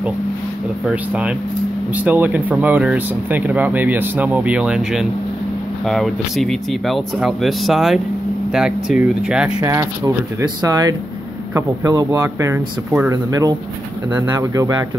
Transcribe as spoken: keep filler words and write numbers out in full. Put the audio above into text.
For the first time. I'm still looking for motors. I'm thinking about maybe a snowmobile engine uh, with the C V T belts out this side, back to the jack shaft over to this side, a couple pillow block bearings supported in the middle, and then that would go back to